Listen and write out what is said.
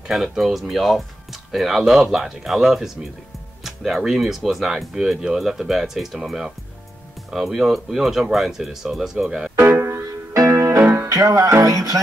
Kind of throws me off. And I love Logic. I love his music. That remix was not good, yo. It left a bad taste in my mouth. We gonna jump right into this, so let's go, guys. Girl, why are you playing?